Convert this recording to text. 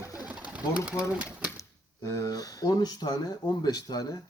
Donukların 13 tane, 15 tane.